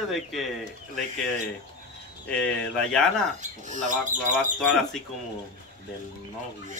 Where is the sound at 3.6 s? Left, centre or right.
Right.